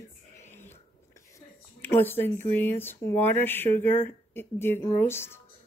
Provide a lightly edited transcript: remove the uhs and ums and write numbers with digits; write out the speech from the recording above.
What's the ingredients? Water, sugar, the roast.